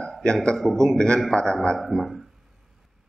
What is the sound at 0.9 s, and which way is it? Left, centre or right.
Speech, centre.